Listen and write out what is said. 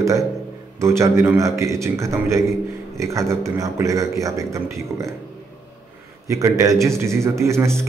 होता है। 2-4 दिनों में आपकी इचिंग ख़त्म हो जाएगी, एक आध हफ्ते में आपको लगेगा कि आप एकदम ठीक हो गए। ये कंटेजियस डिजीज़ होती है, इसमें।